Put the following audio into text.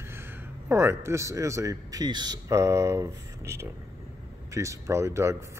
All right, this is a piece of, just a piece probably dug